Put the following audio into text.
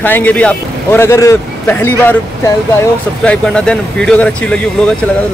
दिखाएंगे भी आप। और अगर पहली बार चैनल पे आए हो सब्सक्राइब करना, then video अगर अच्छी लगी, व्लॉग अच्छा लगा तो।